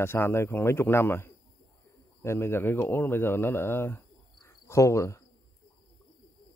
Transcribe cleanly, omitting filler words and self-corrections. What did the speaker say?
Nhà sàn đây khoảng mấy chục năm rồi. Nên bây giờ cái gỗ bây giờ nó đã khô rồi.